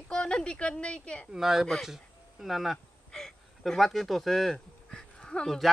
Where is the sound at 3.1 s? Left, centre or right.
Centre.